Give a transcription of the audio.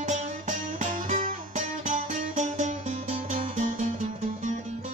(no speech)